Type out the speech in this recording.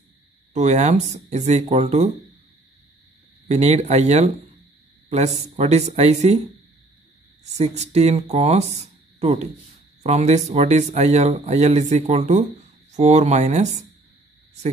2 amps is equal to, we need IL plus what is IC? 16 cos 2t. From this, what is IL? IL is equal to 4 minus